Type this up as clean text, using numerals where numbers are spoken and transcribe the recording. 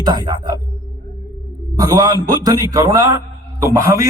યાદ આવે. ભગવાન બુદ્ધની કરુણા તો મહાવીર.